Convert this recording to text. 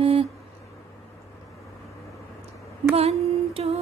1 2.